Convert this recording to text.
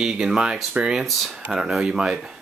In my experience, I don't know, you might